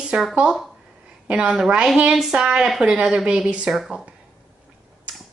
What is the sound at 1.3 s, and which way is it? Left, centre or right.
A woman's voice, centre.